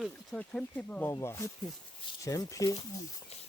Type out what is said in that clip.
저 잼피 뭐. 뭐. 잼피. 잼피?